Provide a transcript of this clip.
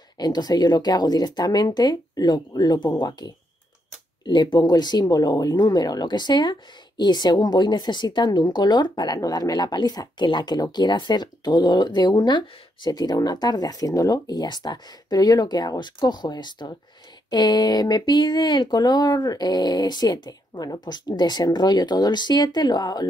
Entonces yo lo que hago directamente lo pongo aquí. Le pongo el símbolo o el número o lo que sea y según voy necesitando un color para no darme la paliza, que la que lo quiera hacer todo de una se tira una tarde haciéndolo y ya está. Pero yo lo que hago es cojo esto. Me pide el color 7. Bueno, pues desenrollo todo el 7, lo